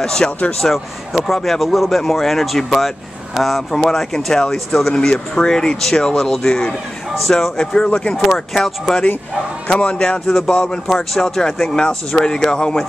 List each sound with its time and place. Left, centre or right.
0.0 s speech: centre
0.6 s speech: centre; by 8.1 s left
8.1 s speech: centre
9.7 s a man's voice: left
10.2 s speech: centre